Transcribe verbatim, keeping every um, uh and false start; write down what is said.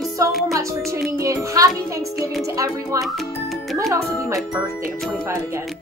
So much for tuning in. Happy Thanksgiving to everyone. It might also be my birthday. I'm twenty-five again.